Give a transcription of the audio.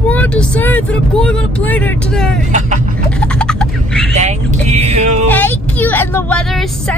Wanted to say that I'm going on a play date today. Thank you. Thank you. And the weather is